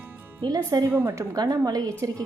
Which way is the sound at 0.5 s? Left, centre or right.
Right.